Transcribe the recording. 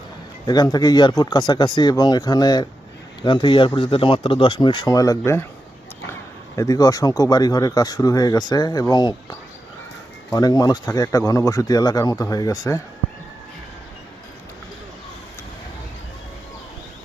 এখান থেকে এয়ারপোর্ট কাছাকাছি এবং এখান থেকে এয়ারপোর্ট যেতে মাত্র 10 মিনিট সময় লাগবে। এদিকে অসংখ্য বাড়িঘরের কাজ শুরু হয়ে গেছে এবং অনেক মানুষ থাকে, একটা ঘনবসতি এলাকার মতো হয়ে গেছে।